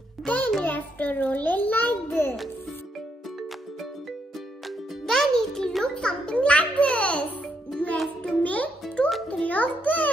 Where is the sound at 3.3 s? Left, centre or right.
Centre.